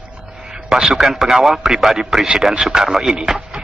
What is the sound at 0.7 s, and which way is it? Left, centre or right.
Speech, centre.